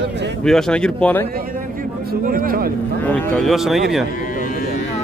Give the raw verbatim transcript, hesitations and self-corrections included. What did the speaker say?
Bu yoshina kirib boring. o'n ikki oy yoshina kirgan.